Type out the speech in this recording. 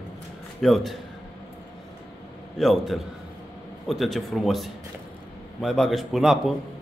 Ia uite. Ia uite-l. Uite-l ce frumos e. Mai bagă și până apă.